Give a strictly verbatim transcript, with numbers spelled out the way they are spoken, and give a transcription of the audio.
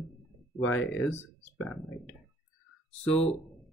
Y is span height. So